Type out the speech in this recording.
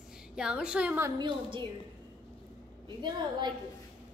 Yeah, I'm going to show you my mule deer. You're going to like it.